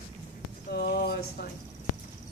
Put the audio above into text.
Oh, it's fine.